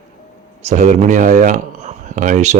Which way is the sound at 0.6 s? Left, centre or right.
Right.